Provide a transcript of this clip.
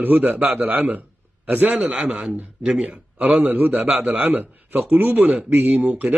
الهدى بعد العمى، أزال العمى عنا جميعا، أرانا الهدى بعد العمى فقلوبنا به موقنات.